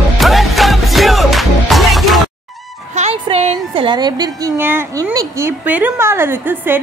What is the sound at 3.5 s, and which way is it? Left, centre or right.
A woman's voice, centre.